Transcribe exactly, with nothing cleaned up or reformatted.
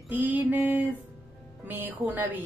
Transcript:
Calcetines, mi hijo una